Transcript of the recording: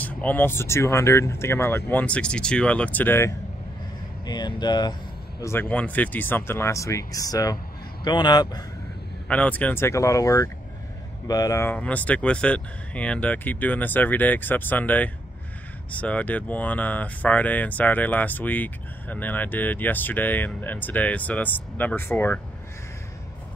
Almost to 200. I think I'm at like 162 I looked today, and it was like 150 something last week. So going up. I know it's going to take a lot of work, but I'm going to stick with it and keep doing this every day except Sunday. So I did one Friday and Saturday last week, and then I did yesterday and today. So that's number 4.